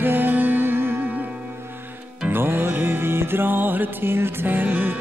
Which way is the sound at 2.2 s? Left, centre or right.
Right.